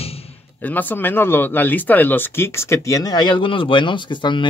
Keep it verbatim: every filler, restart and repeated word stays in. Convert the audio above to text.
Es más o menos lo, la lista de los kicks que tiene. Hay algunos buenos que están.